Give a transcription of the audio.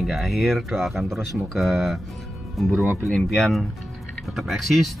Hingga akhir. Doakan terus semoga Memburu Mobil Impian tetap eksis.